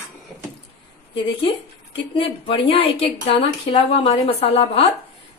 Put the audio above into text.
ये देखिए कितने बढ़िया एक एक दाना खिला हुआ हमारे मसाला भात।